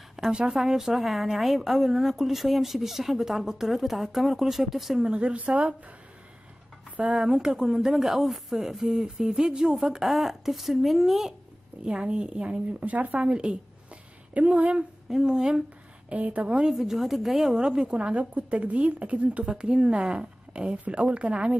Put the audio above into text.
أنا مش عارفه اعمل إيه بصراحة، يعني عيب قوي ان أنا كل شوية امشي بالشاحن بتاع البطاريات بتاع الكاميرا، كل شوية بتفصل من غير سبب. فممكن أكون مندمجه قوي في فيديو وفجأة تفصل مني، يعني مش عارفه اعمل إيه. المهم تابعوني الفيديوهات الجاية، ويا رب يكون عجبكم التجديد. أكيد انتوا فاكرين في الأول كان عامل.